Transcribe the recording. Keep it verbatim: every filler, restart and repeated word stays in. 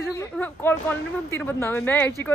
Call colony में हम तीनों बदनाम है, मैं, ऐशी।